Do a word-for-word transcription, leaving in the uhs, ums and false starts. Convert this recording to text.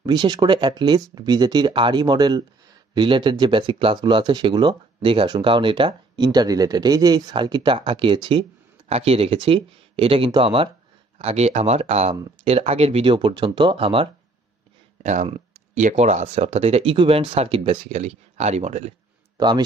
বিশেষ করে অ্যাটলিস্ট বিজেটির আরই মডেল রিলেটেড যে বেসিক ক্লাসগুলো আছে সেগুলো দেখে আসুন, কারণ এটা ইন্টার রিলেটেড। এই যে এই সার্কিটটা আঁকিয়েছি, আঁকিয়ে রেখেছি, এটা কিন্তু আমার আগে আমার এর আগের ভিডিও পর্যন্ত আমার ইয়ে করা আছে, অর্থাৎ এটা equivalent circuit basically আরই মডেলে। তো আমি।